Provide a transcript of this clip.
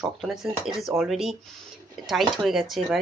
শক্ত না, since it is already tight হয়ে গেছে এবার।